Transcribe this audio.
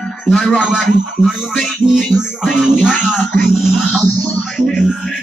No, you're wrong, baby. Satan is.